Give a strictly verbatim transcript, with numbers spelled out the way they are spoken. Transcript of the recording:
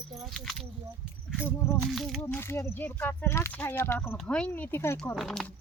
तुम रोहन देवो मग एक जेब काचला छाया बाकड होईन नी ती काय करू.